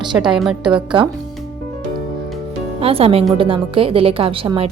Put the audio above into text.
കുറച്ച് ടൈം ഇട്ട് വെക്കാം. ആ സമയം കൊണ്ട് നമുക്ക് ഇതിലേക്ക് ആവശ്യമായിട്ട്.